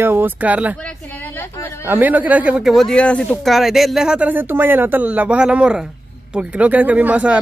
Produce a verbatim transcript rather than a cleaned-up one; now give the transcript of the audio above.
A buscarla. A mí no creas que porque vos digas así tu cara. De, déjate hacer tu mañana, levanta la baja la morra. Porque creo que es que a mí me vas a